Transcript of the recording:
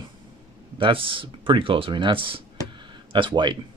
That's pretty close. I mean, that's white.